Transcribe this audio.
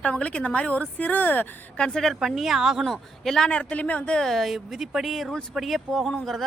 அவங்களுக்கு இந்த மாதிரி ஒரு சிறு கன்சிடர் பண்ணியே ஆகணும். எல்லா நேரத்துலையுமே வந்து விதிப்படி ரூல்ஸ் படியே போகணுங்கிறத.